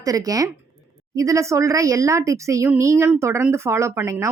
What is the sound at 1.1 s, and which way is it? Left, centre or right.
Speech, right.